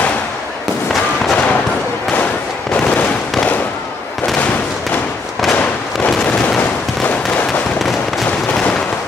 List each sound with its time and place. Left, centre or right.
1.3 s gunshot: centre
2.7 s fireworks: left
5.5 s fireworks: left